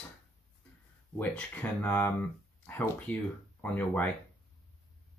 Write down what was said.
which can help you on your way.